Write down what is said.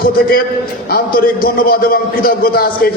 থেকে আন্তরিক ধন্যবাদ এবং কৃতজ্ঞতা আজকে।